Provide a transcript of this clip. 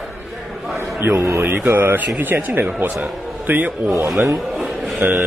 有一个循序渐进的一个过程。对于我们。